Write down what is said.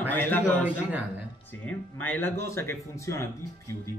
Ma è il titolo originale? Sì, ma è la cosa che funziona di più di